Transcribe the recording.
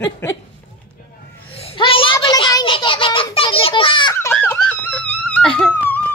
हाँ, यहाँ पर लगाएंगे तो।